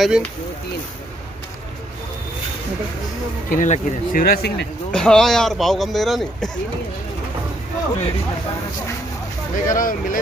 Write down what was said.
Soybean किने लगी रे शिवराज सिंह ने? हाँ यार, भाव कम दे रहा नहीं।